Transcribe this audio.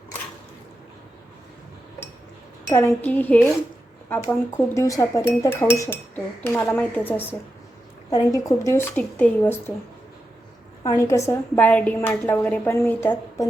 कारण की हे आपण खूप दिवसापर्यंत खाऊ शकतो, तुम्हाला माहीतच असेल, कारण की खूप दिवस टिकते ही वस्तू. आणि कसं बाहेर डीमार्टला वगैरे पण मिळतात, पण.